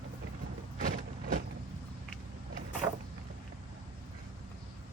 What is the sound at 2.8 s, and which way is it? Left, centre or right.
Vehicle, centre.